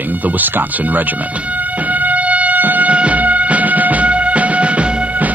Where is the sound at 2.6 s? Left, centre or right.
Right.